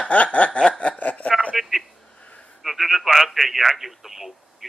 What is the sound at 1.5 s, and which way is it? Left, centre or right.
Speech, centre.